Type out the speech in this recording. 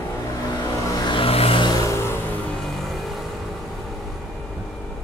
(no speech)